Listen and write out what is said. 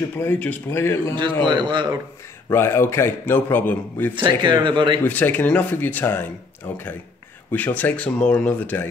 You play, just play it loud. Just play it loud. Right, okay, no problem. Take care, everybody. We've taken enough of your time. Okay. We shall take some more another day.